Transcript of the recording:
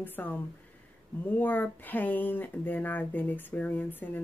Some more pain than I've been experiencing in